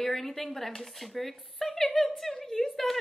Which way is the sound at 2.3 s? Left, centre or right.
Centre.